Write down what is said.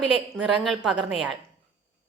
നിറങ്ങൾ പകർന്നയാൾ.